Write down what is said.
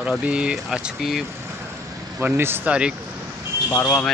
और अभी आज की 19 तारीख 12वां।